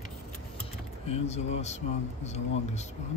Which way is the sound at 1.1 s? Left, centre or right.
Centre.